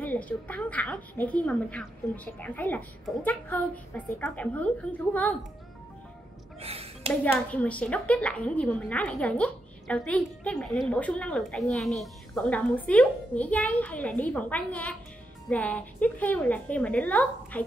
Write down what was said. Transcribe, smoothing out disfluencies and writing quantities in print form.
Hay là sự căng thẳng, để khi mà mình học thì mình sẽ cảm thấy là vững chắc hơn và sẽ có cảm hứng, hứng thú hơn. Bây giờ thì mình sẽ đúc kết lại những gì mà mình nói nãy giờ nhé. Đầu tiên, các bạn nên bổ sung năng lượng tại nhà nè, vận động một xíu, nhảy dây hay là đi vòng quanh nhà. Và tiếp theo là khi mà đến lớp, hãy